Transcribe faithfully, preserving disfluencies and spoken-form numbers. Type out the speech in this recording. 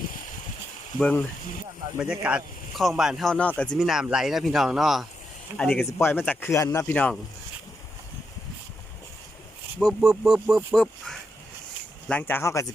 เบิ่ง บรรยากาศของบ้านเฮาเนาะก็จะมีน้ำไหลนะพี่น้องเนาะ อันนี้ก็จะปล่อยมาจากเขื่อนเนาะพี่น้อง ปึ๊บปึ๊บปึ๊บปึ๊บปึ๊บ หลังจากเฮาก็จะ